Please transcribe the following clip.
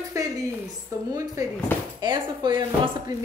Feliz, estou muito feliz. Essa foi a nossa primeira.